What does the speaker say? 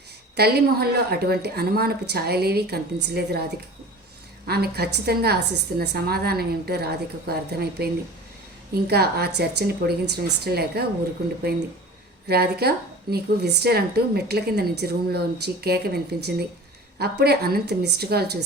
తల్లి మొహంలో అటువంటి అనుమానపు ఛాయలేవీ కనిపించలేదు రాధికకు. ఆమె ఖచ్చితంగా ఆశిస్తున్న సమాధానం ఏమిటో రాధికకు అర్థమైపోయింది. ఇంకా ఆ చర్చని పొడిగించడం ఇష్టం లేక ఊరుకుండిపోయింది. రాధిక, నీకు విజిటర్ అంటూ మెట్ల కింద నుంచి రూమ్లో నుంచి కేక వినిపించింది. అప్పుడే అనంత్ మిస్డ్ కాల్ చూసి.